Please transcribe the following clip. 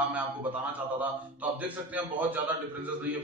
मैं आपको बताना चाहता था। तो आप देख सकते हैं बहुत ज्यादा डिफरेंसेस नहीं है।